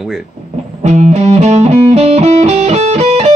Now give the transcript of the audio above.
Weird.